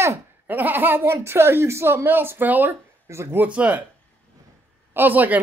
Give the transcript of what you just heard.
And I want to tell you something else, feller. He's like, what's that? I was like, and